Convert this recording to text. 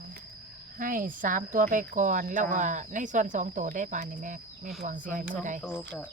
ให้สามตัวไปก่อนแล้วก็ในส่วนสองตัวได้ป่านนี่แม่ดวงสิ ส่วนสอง ให้มือใด โตวก็